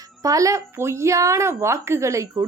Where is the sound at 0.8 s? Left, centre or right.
Right.